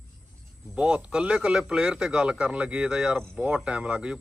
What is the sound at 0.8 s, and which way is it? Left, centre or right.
Speech, centre.